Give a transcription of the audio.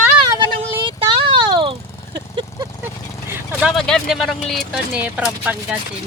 Manong Lito! Adda gayam ni Manong Lito ni from Pangasinan.